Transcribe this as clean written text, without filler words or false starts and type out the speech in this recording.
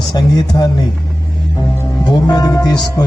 సంగీతాన్ని భూమి మీదకి తీసుకొచ్చి.